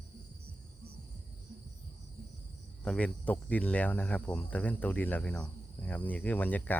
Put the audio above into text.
ตะเวนตกดินแล้วนะครับ ผมตะเวนตกดินแล้วพี่น้องนะครับ นี่คือบรรยากาศ